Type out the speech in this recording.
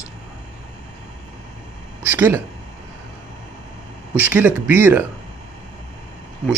مشكلة، مشكلة كبيرة.